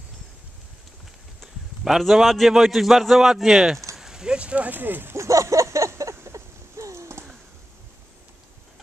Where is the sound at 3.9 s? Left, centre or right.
Centre; by 5.1 s right.